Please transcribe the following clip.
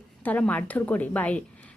তারা মারধর করে বাইরে।